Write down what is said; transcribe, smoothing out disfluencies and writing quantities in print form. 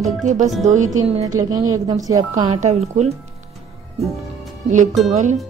लगती है, बस 2 ही 3 मिनट लगेंगे, एकदम से आपका आटा बिल्कुल लिक्विड वाल।